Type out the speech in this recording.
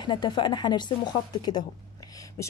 إحنا اتفقنا هنرسمه خط كده اهو. مش.